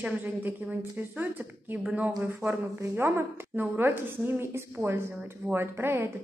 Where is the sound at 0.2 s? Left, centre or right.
Right.